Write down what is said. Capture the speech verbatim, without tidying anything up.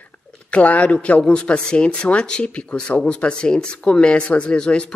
Claro que alguns pacientes são atípicos, alguns pacientes começam as lesões.